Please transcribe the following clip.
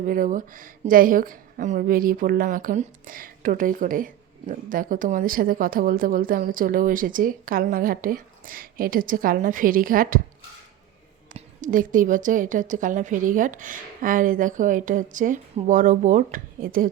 বেরোবো। যাই হোক, আমরা বেরিয়ে পড়লাম এখন টোটোয় করে। দেখো, তোমাদের সাথে কথা বলতে বলতে আমরা চলেও এসেছি কালনা ঘাটে। এটা হচ্ছে কালনা ফেরিঘাট, দেখতেই পাচ্ছ, এটা হচ্ছে কালনা ফেরিঘাট। আর এ দেখো, এটা হচ্ছে বড় বোট, এতে।